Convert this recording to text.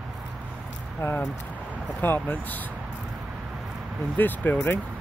Apartments in this building.